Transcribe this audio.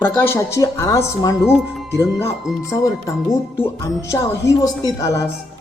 प्रकाशाची आरास मांडू, तिरंगा उंचावर टांगू, तू आमच्याही वस्तीत आलास.